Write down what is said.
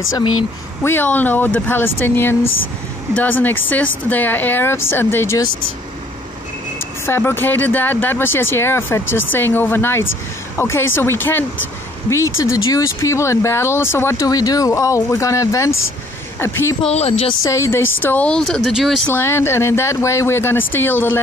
I mean, we all know the Palestinians doesn't exist. They are Arabs and they just fabricated that. That was Yassir Arafat just saying overnight. Okay, so we can't beat the Jewish people in battle, so what do we do? Oh, we're gonna invent a people and just say they stole the Jewish land, and in that way we're gonna steal the land.